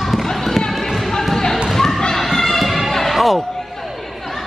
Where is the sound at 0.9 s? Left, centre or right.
Centre.